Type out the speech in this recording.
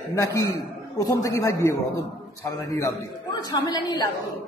নাকি প্রথম থেকেই ভাই বিয়ে করো, অত ঝামেলা নিয়ে লাভ নেই? কোনো ঝামেলা নিয়ে লাভ নেই।